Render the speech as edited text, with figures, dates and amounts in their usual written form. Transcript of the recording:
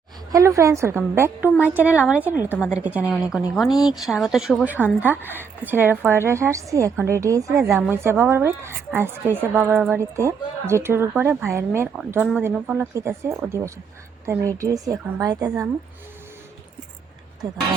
Hello friends, welcome back to my channel. আমার এই চ্যানেলে তোমাদেরকে জানাই অনেক অনেক অনেক স্বাগত, শুভ সন্ধ্যা। তো ছেলেরা পড়ে আসছি, এখন রেডি হয়েছে, যাম হয়েছে বাবার বাড়ি। আজকে হয়েছে বাবার বাড়িতে জেঠুর উপরে ভাইয়ের মেয়ের জন্মদিন উপলক্ষে আছে অধিবেশন। তো আমি রেডি হয়েছি, এখন বাড়িতে যাবো। তো।